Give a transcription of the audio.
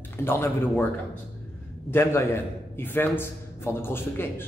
En dan hebben we de workout. Damn Diane, event van de CrossFit Games.